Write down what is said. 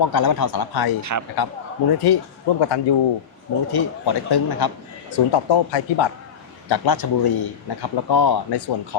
ป้องกันและบรรเทาสาธารณภัย ครับ นะครับมูลนิธิร่วมกตัญญูมูลนิธิป่อเต็กตึงนะครับศูนย์ตอบโต้ภัยพิบัติจากราชบุรีนะครับแล้วก็ในส่วนข